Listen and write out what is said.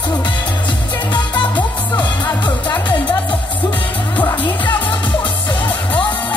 직진 간다 복수, 돌 깎는다 석수, 호랑이 잡은 포수.